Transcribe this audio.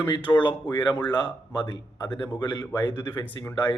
മീറ്ററോളം ഉയരമുള്ള മതിൽ, അതിന്റെ മുകളിൽ വൈദ്യുതി ഫെൻസിംഗ് ഉണ്ടായിരുന്നു.